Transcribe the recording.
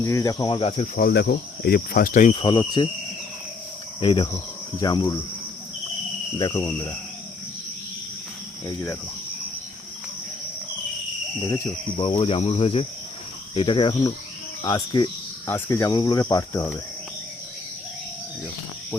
জিনিস দেখো, আমার গাছের ফল দেখো, এই যে ফার্স্ট টাইম ফল হচ্ছে। এই দেখো জামরুল, দেখো বন্ধুরা, এই যে দেখো, দেখেছো কি বড় বড় জামরুল হয়েছে। এটাকে এখন আজকে আজকে জামরুলগুলোকে পাড়তে হবে।